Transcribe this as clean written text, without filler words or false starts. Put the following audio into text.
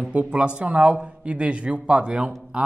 Populacional e desvio padrão